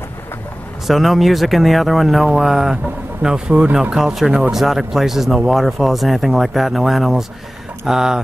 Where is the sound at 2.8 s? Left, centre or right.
Right.